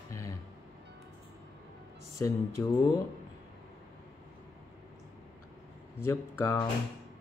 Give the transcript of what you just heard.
Xin Chúa giúp con.